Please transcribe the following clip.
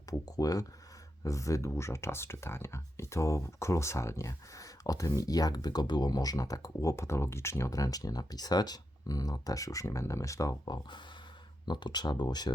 Wypukły wydłuża czas czytania i to kolosalnie. O tym, jakby go było można tak łopatologicznie, odręcznie napisać, no też już nie będę myślał, bo no to trzeba było się